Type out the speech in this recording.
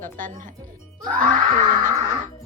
กัปตัน เมื่อคืนนะคะ